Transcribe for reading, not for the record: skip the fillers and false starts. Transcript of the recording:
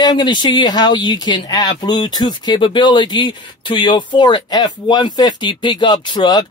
I'm going to show you how you can add Bluetooth capability to your Ford F-150 pickup truck.